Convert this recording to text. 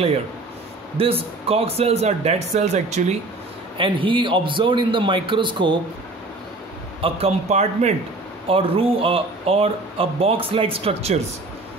Layer. These cork cells are dead cells actually, and he observed in the microscope a compartment or room or a box like structures.